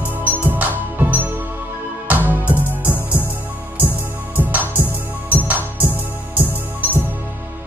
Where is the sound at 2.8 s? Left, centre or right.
Left.